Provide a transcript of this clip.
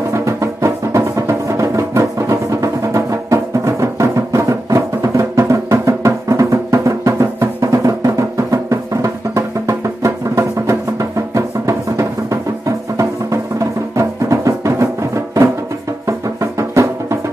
(no speech)